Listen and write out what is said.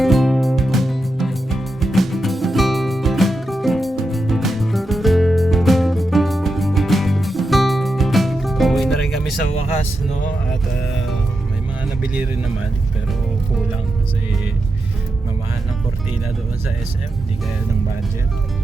Uwi na rin kami sa wakas, no? At may mga nabili rin naman pero kulang kasi mamahal ng kortina doon sa SM, hindi kaya ng budget.